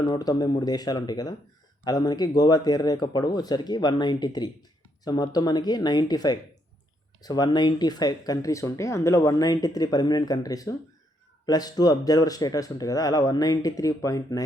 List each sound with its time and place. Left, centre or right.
0.0 s speech: centre